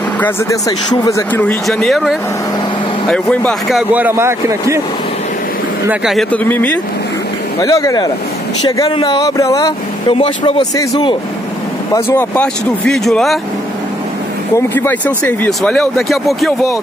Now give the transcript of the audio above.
Por causa dessas chuvas aqui no Rio de Janeiro, né? Aí eu vou embarcar agora a máquina aqui na carreta do Mimi. Valeu, galera? Chegando na obra lá, eu mostro pra vocês mais uma parte do vídeo lá, como que vai ser o serviço. Valeu? Daqui a pouquinho eu volto.